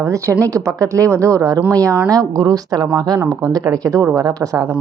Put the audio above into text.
வந்து சென்னைக்கு பக்கத்துலேயே வந்து ஒரு அருமையான குரு ஸ்தலமாக நமக்கு வந்து கிடைச்சது ஒரு வரப்பிரசாதம்.